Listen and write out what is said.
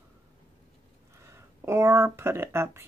Or put it up